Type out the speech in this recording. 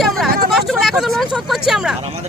আমরা এত কষ্ট করে এখন লোন শোধ করছি আমরা।